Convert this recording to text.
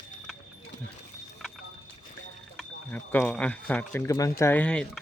ครับก็อ่ะฝากเป็นกำลังใจให้